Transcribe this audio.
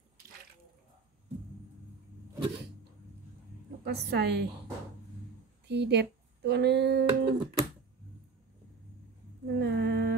แล้วก็ใส่ ทีเด็ดตัวหนึ่ง มะนา